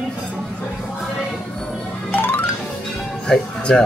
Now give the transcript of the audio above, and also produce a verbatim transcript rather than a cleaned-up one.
はい、じゃあ。